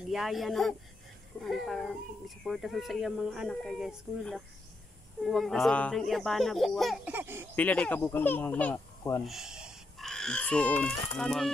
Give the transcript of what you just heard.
Yaya ng kuan para suporta sa iyang mga anak kay eskwela. Buwag na sa ng iyabana buwag. Pila day kabuk ang imong mga kuan? Igsuon, Kami.